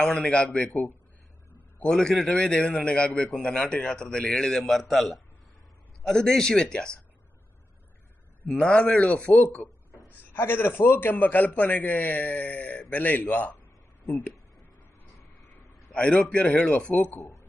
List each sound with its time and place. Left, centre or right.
0.0 s a man's voice: centre
0.3 s a man's voice: centre
1.9 s a man's voice: centre
8.5 s a man's voice: centre
10.3 s a man's voice: left
15.9 s a man's voice: centre